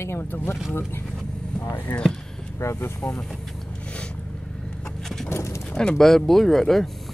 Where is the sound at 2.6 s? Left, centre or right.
Left.